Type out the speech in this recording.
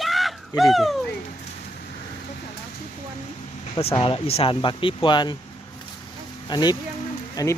ອີ່ຫຼີติ ภาษาอีสานบักปี้พวน อันนี้